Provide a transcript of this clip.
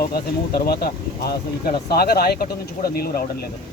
అవకాశము. తర్వాత ఇక్కడ సాగర్ ఆయకట్టు నుంచి కూడా నీళ్లు రావడం లేదు.